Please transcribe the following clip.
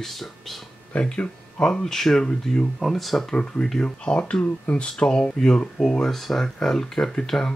Steps. Thank you. I will share with you on a separate video how to install your OS X El Capitan.